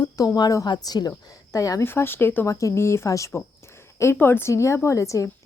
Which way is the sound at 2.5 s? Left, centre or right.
Left.